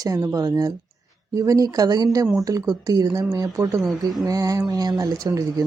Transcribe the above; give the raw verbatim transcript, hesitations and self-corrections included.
എന്ന് പറഞ്ഞാൽ ഇവൻ ഈ കതകിന്റെ മൂട്ടിൽ കുത്തിയിരുന്ന് മേപ്പോട്ട് നോക്കി മേ മേ എന്നലച്ചുകൊണ്ടിരിക്കുന്നു.